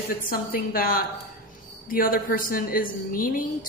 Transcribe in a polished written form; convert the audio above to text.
If it's something that the other person is meaning